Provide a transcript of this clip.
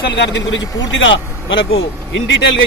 గారు దీని గురించి పూర్తిగా మనకు ఇన్ డీటెయిల్ గా.